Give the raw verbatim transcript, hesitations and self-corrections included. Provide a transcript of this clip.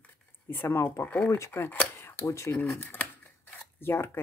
И сама упаковочка очень яркая.